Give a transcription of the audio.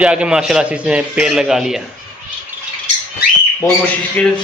जाके माशाल्लाह से इसने पेड़ लगा लिया। बहुत मुश्किल।